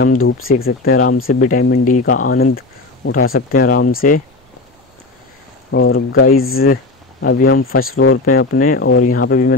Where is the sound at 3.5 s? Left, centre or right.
Left.